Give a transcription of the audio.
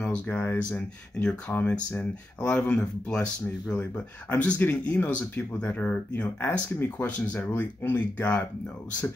Guys, and your comments, and a lot of them have blessed me, really. But I'm just getting emails of people that are, you know, asking me questions that really only God knows.